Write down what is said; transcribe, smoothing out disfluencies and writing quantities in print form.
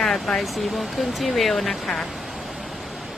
บ่าย4โมงครึ่งที่เวลนะคะ